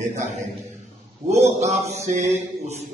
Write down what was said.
लेता है, वो आपसे उस।